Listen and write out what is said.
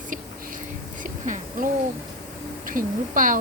15 โล ถึงหรือเปล่า